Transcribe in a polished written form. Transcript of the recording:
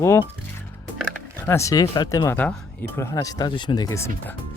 하나씩 딸 때마다 잎을 하나씩 따주시면 되겠습니다.